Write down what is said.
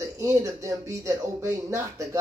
The end of them be that obey not the